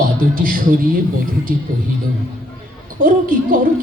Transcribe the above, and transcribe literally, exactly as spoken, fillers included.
পা দুটি সরিয়ে বধূটি কহিল, করো কি, করো।